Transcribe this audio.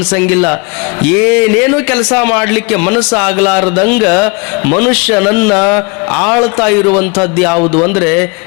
ಅನ್ಸಂಗಿಲ್ಲ. ಏನೇನು ಕೆಲಸ ಮಾಡಲಿಕ್ಕೆ ಮನಸ್ಸು ಆಗ್ಲಾರ್ದಂಗ ಮನುಷ್ಯನನ್ನ ಆಳ್ತಾ ಇರುವಂಥದ್ದು ಯಾವುದು ಅಂದ್ರೆ